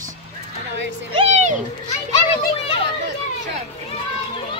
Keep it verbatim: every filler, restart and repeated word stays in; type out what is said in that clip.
I know, I see that. Everything's.